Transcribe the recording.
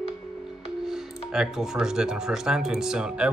Actual fresh date and fresh time, 27